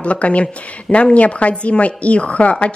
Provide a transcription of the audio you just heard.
Яблоками. Нам необходимо их